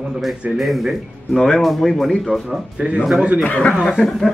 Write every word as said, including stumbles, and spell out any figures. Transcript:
Excelente. Nos vemos muy bonitos, ¿no? Sí, sí, estamos uniformados.